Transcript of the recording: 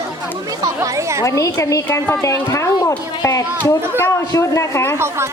วันนี้จะมีการแสดงทั้งหมด 8 ชุด 9 ชุดนะคะ